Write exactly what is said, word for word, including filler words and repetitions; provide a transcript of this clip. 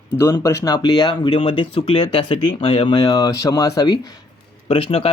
दोन प्रश्न आपले या व्हिडिओमध्ये चुकले, त्यासाठी क्षमा असावी. प्रश्न काय?